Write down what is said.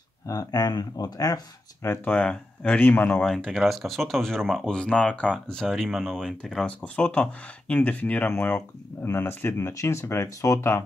N od f, se pravi, to je Riemannova integralska vsota oziroma oznaka za Riemannovo integralsko vsoto in definiramo jo na naslednji način, se pravi vsota.